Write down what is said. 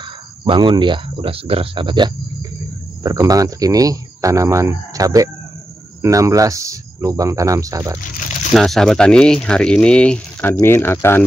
bangun dia, udah seger sahabat ya. Perkembangan terkini tanaman cabai 16 lubang tanam sahabat. Nah sahabat tani, hari ini admin akan